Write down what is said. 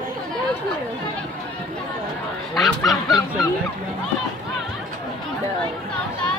Thank you. No.